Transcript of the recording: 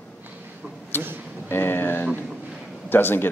And doesn't get